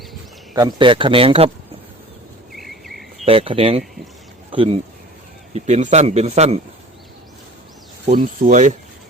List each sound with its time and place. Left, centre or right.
0.5 s a man's voice: centre
2.5 s cricket: centre
3.2 s a man's voice: right
8.1 s speech: right